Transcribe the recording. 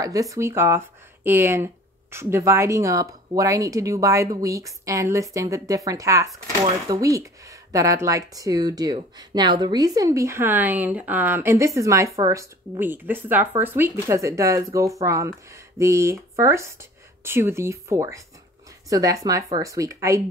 This week off in dividing up what I need to do by the weeks and listing the different tasks for the week that I'd like to do. Now, the reason behind, and this is my first week. This is our first week because it does go from the 1st to the 4th. So that's my first week. I